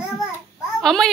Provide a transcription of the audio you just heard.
Ama.